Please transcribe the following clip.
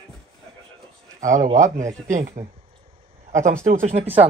Ale ładny, jaki piękny. A tam z tyłu coś napisane.